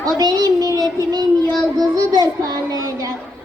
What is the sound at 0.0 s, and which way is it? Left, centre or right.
Speech, right.